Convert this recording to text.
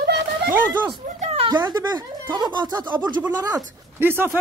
Ne oldu? Geldi mi? Tamam, at at, abur cuburları at. Nisa.